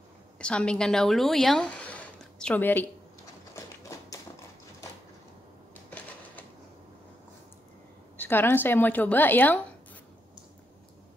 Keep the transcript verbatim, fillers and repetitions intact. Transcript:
Kesampingkan dahulu yang strawberry. Sekarang saya mau coba yang